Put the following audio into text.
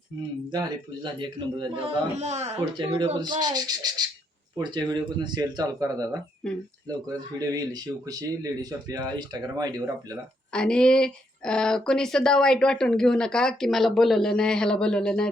झाली पूजा झाली, एक नंबर झाली. आता पुढच्या व्हिडिओ पासून सेल चालू करा दादा. लवकरच व्हिडिओ येईल शिवखुशी लेडीज शॉप या इंस्टाग्राम आयडीवर आपल्याला. आणि कोणी सुद्धा वाईट वाटून घेऊ नका की मला बोलवलं नाही, ह्याला बोलवलं नाही.